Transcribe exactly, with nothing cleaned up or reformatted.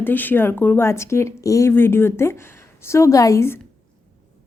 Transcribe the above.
Share করবো আজকের এই ভিডিওতে। So guys.